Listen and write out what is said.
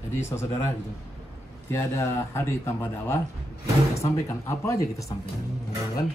Jadi saudara gitu, tiada hari tanpa dakwah, kita sampaikan apa aja kita sampaikan, kan?